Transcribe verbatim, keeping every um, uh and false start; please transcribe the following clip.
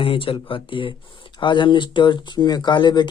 नहीं चल पाती है। आज हम इस टॉर्च में काले बैटरी।